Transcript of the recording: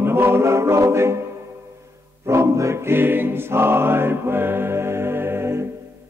No more a roving from the King's highway.